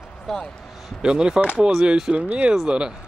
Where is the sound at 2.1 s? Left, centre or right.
Right.